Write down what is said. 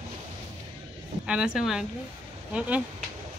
Anasema aje? Mm-mm.